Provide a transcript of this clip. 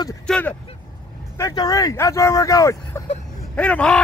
To the victory. That's where we're going. Hit him high.